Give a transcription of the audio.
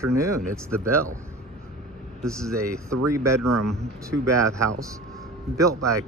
Afternoon, it's the Belle. This is a 3-bedroom, 2-bath house built by